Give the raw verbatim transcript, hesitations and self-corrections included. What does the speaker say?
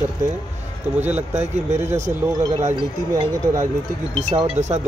करते हैं। तो मुझे लगता है कि मेरे जैसे लोग अगर राजनीति में आएंगे तो राजनीति की दिशा और दशा।